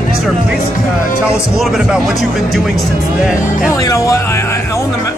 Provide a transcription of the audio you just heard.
Sir, please tell us a little bit about what you've been doing since then. Well, you know what? I own the